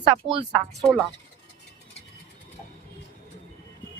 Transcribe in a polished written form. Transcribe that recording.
Pulsa 16।